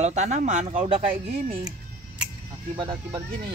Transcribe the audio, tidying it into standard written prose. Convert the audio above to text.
Kalau tanaman kalau udah kayak gini, akibat-akibat gini.